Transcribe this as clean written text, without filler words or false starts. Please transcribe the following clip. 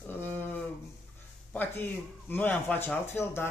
Poate noi am face altfel, dar